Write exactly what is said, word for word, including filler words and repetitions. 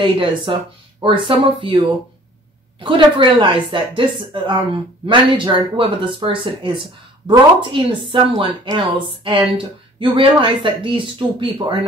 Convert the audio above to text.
Leaders, uh, or some of you could have realized that this um, manager, whoever this person is, brought in someone else, and you realize that these two people are